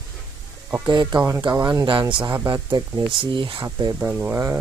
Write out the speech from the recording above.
Oke kawan-kawan dan sahabat teknisi HP Banua,